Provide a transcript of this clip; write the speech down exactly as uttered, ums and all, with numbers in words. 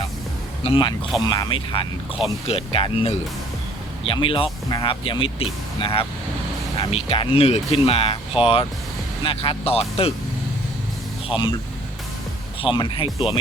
น้ำมันคอมมาไม่ทัน คอมเกิดการหนืด ยังไม่ล็อกนะครับ ยังไม่ติดนะครับ มีการหนืดขึ้นมา พอหน้าคลัตช์ต่อตึก คอม คอมมันให้ตัวไม่